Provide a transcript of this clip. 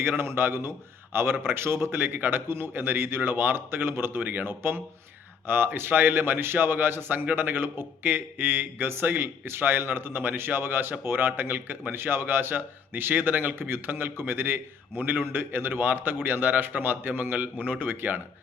പ്രതികരണമുണ്ടാകുന്നു, അവർ പ്രക്ഷോഭത്തിലേക്ക് കടക്കുന്നു എന്ന രീതിയിലുള്ള വാർത്തകളും പുറത്തു വരികയാണ്. ഒപ്പം ഇസ്രായേലിലെ മനുഷ്യാവകാശ സംഘടനകളും ഒക്കെ ഈ ഗസയിൽ ഇസ്രായേൽ നടത്തുന്ന മനുഷ്യാവകാശ പോരാട്ടങ്ങൾക്ക്, മനുഷ്യാവകാശ നിഷേധനങ്ങൾക്കും യുദ്ധങ്ങൾക്കുമെതിരെ മുന്നിലുണ്ട് എന്നൊരു വാർത്ത കൂടി അന്താരാഷ്ട്ര മാധ്യമങ്ങൾ മുന്നോട്ട് വെക്കുകയാണ്.